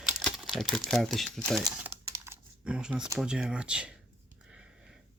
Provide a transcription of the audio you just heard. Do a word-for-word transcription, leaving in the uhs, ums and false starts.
Jakie karty się tutaj można spodziewać.